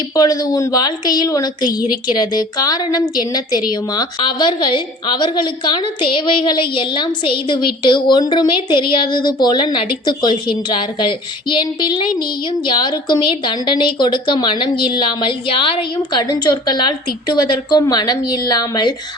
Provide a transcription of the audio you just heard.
இப்பொழுது உன் வாழ்க்கையில் உனக்கு இருக்கிறது. காரணம் என்ன தெரியுமா? அவர்கள் அவர்களுக்கான தேவைகளை எல்லாம் செய்துவிட்டு ஒன்றுமே தெரியாதது போல நடித்து கொள்கின்றார்கள். என் பிள்ளை, நீயும் யாருக்குமே தண்டனை கொடுக்க மனம் இல்லாமல், யாரையும் கடுஞ்சொற்களால் திட்டுவதற்கும் மனம் இல்லாமல்.